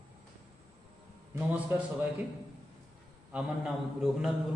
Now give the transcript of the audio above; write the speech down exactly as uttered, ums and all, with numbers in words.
নমস্কার সবাইকে, আমার নাম রঘুনাথ মুর্মু।